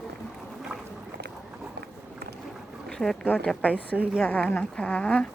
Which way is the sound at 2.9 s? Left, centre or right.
Centre.